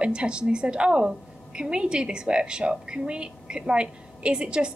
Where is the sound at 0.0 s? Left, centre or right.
Right.